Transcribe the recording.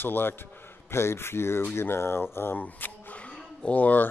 Select paid few, you know, or.